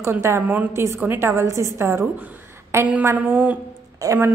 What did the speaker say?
కొంత అమౌంట్ తీసుకొని టవల్స్ ఇస్తారు. అండ్ మనము ఏమన్నా